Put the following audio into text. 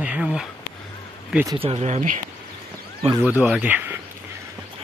हैं वो पीछे चल रहे हैं अभी और वो दो आगे।